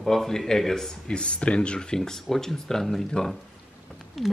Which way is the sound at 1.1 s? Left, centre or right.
Left.